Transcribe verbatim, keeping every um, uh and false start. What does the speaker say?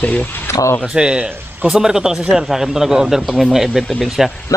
Sa iyo. Oo, kasi customer ko to kasi sir, sa akin to nag-order pag may mga event-event siya.